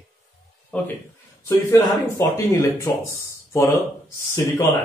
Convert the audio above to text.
Okay, so if you are having 14 electrons for a silicon